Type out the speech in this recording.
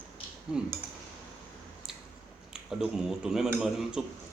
กระดูกหมูตุ๋นไว้เมินๆ น้ำซุป